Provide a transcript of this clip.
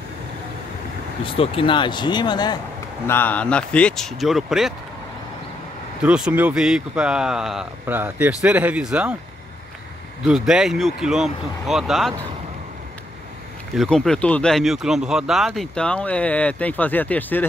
Estou aqui na Gima, né? Na Fiat de Ouro Preto. Trouxe o meu veículo para a terceira revisão dos 10 mil quilômetros rodados. Ele completou os 10 mil quilômetros rodados, então tem que fazer a terceira.